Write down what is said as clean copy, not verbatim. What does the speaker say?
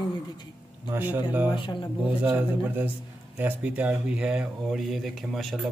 ये देखें माशाअल्लाह बहुत ज़्यादा ज़बरदस्त रेसिपी तैयार हुई है। और ये देखें माशाअल्लाह।